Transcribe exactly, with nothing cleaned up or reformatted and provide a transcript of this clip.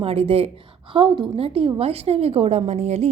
ಮಾಡಿದೆ. ಹೌದು, ನಟಿ ವೈಷ್ಣವಿ ಗೌಡ ಮನೆಯಲ್ಲಿ.